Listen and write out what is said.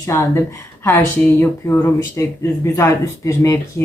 Güçlendim. Her şeyi yapıyorum. İşte güzel üst bir mevki.